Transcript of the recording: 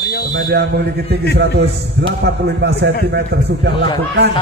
Pemain yang memiliki tinggi 185 cm sudah lakukan.